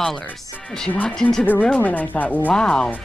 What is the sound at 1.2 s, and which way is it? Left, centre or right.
Speech, centre.